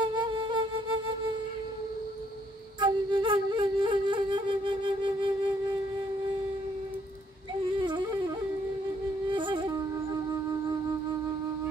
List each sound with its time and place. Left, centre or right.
0.0 s music: centre
2.8 s flute: centre
9.3 s music: centre